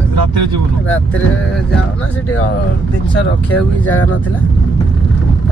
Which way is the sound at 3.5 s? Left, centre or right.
Centre.